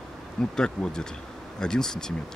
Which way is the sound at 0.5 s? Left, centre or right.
Centre.